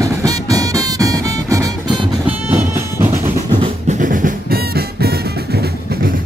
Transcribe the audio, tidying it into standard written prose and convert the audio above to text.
(no speech)